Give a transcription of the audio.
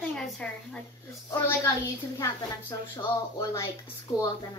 Think it's her. Like, just, Or like on a YouTube account, then I'm social, or like school, then.